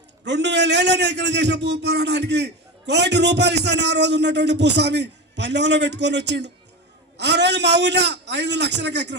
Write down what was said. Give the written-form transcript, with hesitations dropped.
2000 ఏళ్ళని ఇక్కడ చేసిన భూ పోరాటానికి ₹1 కోటి ఇస్తాను ఆ రోజు ఉన్నటువంటి భూస్వామి పల్లెంలో పెట్టుకొని వచ్చిండు. ఆ రోజు మా ఊళ్ళో 5 లక్షలకు ఎకరం.